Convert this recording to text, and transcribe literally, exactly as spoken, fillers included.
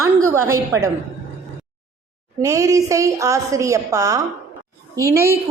நான்கு வகைப்படும். நேரிசை ஆசிரியப்பா, இணை.